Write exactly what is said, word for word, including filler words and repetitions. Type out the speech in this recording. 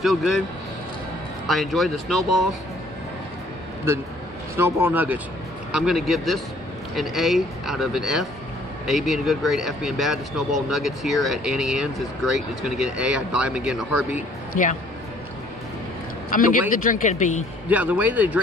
Still good. I enjoyed the snowballs. The snowball nuggets. I'm gonna give this an A out of an F. A being a good grade, F being bad. The snowball nuggets here at Auntie Anne's is great. It's gonna get an A. I'd buy them again in a heartbeat. Yeah. I'm gonna give the drink a B. Yeah, the way the drink.